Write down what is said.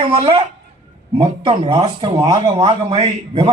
వల్ల మొత్తం రాష్ట్రం ఆగమాగమై.